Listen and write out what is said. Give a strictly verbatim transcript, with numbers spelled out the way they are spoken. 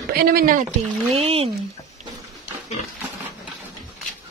Painumin natin.